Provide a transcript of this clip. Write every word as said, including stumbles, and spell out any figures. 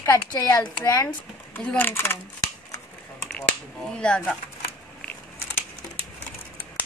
Cut చేయాలి friends. ఇదిగోండి friends, ఇలాగా.